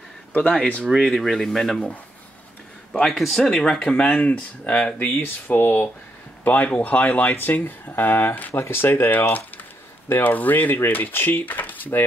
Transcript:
But that is really, really minimal. But I can certainly recommend these for Bible highlighting. Like I say, they are really, really cheap. They